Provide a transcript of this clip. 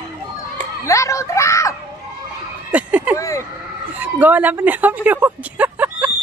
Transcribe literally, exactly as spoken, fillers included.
ले रुद्रा। गोल अपने आप ही हो गया।